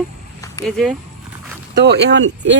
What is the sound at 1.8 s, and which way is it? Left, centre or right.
Speech, right.